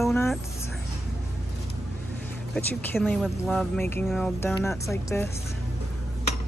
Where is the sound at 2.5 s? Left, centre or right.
Centre.